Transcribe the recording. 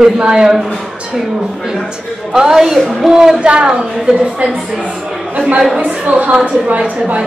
With my own 2 feet. I wore down the defences of my wistful-hearted writer by